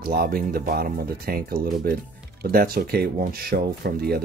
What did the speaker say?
Globbing the bottom of the tank a little bit, but that's okay, it won't show from the other